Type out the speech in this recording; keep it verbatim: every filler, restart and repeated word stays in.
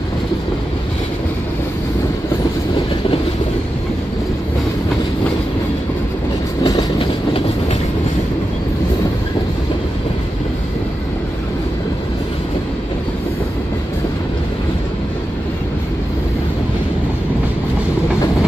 (no speech)